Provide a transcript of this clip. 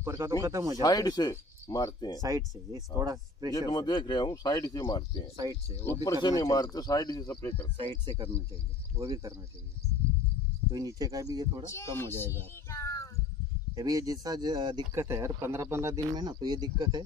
ऊपर का तो खत्म हो जाता है। साइड से मारते हैं। साइड से, ये थोड़ा प्रेशर ये तो मैं देख रहा हूँ, साइड से मारते हैं, साइड से, ऊपर से नहीं मारते, साइड से स्प्रे करते हैं। साइड से करना चाहिए, वो भी करना चाहिए। तो नीचे का भी ये थोड़ा कम हो जाएगा। अभी ये जैसा दिक्कत है यार 15-15 दिन में ना, तो ये दिक्कत है।